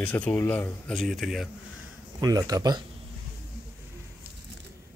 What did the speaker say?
Está toda la silletería con la tapa.